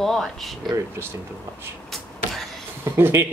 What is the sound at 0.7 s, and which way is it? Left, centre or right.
Speech, right.